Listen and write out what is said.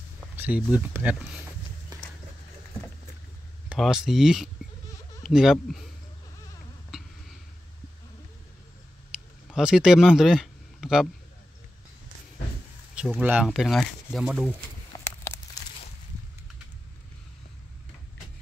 48,000ภาษี นี่ครับ ภาษีเต็มนะตัวนี้นะครับ ช่วงล่างเป็นไงเดี๋ยวมาดู